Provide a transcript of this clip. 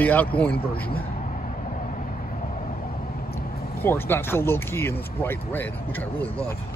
The outgoing version. Of course, not so low key in this bright red, which I really love.